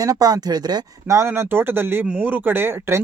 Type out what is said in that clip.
ಏನಪ್ಪಾ ಅಂತ ಹೇಳಿದ್ರೆ, ನಾನು ನನ್ನ ತೋಟದಲ್ಲಿ 3 ಕಡೆ ಟ್ರೆಂಚ್.